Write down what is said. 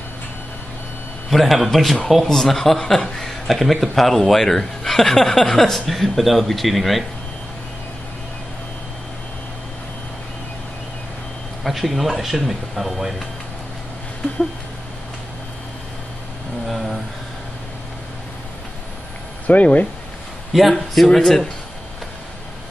But I have a bunch of holes now. I can make the paddle wider. But that would be cheating, right? Actually, you know what? I should make the paddle wider. So anyway. Yeah, so that's it.